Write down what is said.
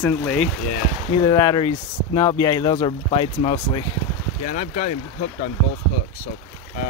Recently. Yeah. Either that or he's, nope, yeah, those are bites mostly. Yeah, and I've got him hooked on both hooks, so.